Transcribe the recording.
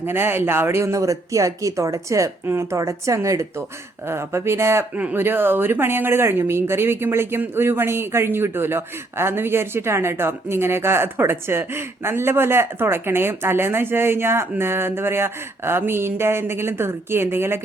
അങ്ങനെ എല്ലാവിടെയും ഒന്ന് വൃത്തിയാക്കി തുടച്ചങ്ങ് എടുത്തു. അപ്പം പിന്നെ ഒരു പണി അങ്ങോട്ട് കഴിഞ്ഞു. മീൻകറി വെക്കുമ്പോഴേക്കും ഒരു പണി കഴിഞ്ഞു കിട്ടുമല്ലോ എന്ന് വിചാരിച്ചിട്ടാണ് കേട്ടോ ഇങ്ങനെയൊക്കെ തുടച്ച് നല്ലപോലെ തുടയ്ക്കണേ. അല്ലെന്ന് വെച്ച് കഴിഞ്ഞാൽ എന്താ പറയുക, മീനിന്റെ എന്തെങ്കിലും തെറിക്കുക എന്തെങ്കിലുമൊക്കെ.